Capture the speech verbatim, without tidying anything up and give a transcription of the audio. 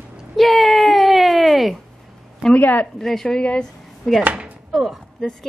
Yay! And we got, did I show you guys? We got, oh, this.